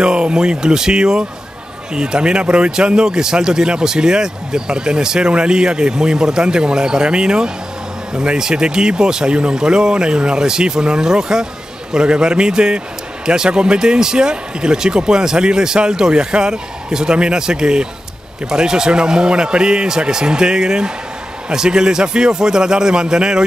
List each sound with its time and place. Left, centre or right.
0.0 s a man's voice: centre